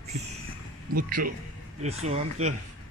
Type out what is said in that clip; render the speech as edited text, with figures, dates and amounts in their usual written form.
Mucho Restaurante.